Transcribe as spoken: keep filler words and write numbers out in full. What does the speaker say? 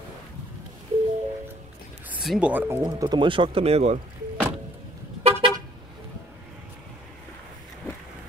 Simbora. Oh, tô tomando choque também agora.